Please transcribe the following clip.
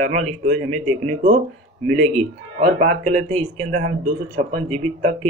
Storage हमें देखने को मिलेगी। और बात कर लेते हैं इसके अंदर हमें 256 GB तक की।